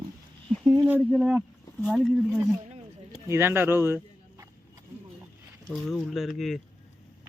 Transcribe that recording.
மீன் அடிக்கலையா? வலிக்கிட்டு போயிட்டு. இதான்டா ரோவு. ரோவு உள்ளே இருக்கு.